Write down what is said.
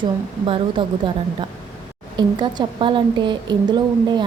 బరువు తగ్గుతారంట. ఇంకా చెప్పాలంటే ఇందులో ఉండే.